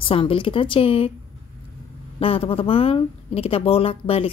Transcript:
Sambil kita cek. Nah teman-teman, ini kita bolak-balik.